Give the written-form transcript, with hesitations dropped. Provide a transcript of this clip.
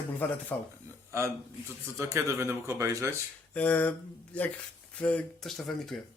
Bulwara TV. A to kiedy będę mógł obejrzeć? Jak ktoś to wyemituje.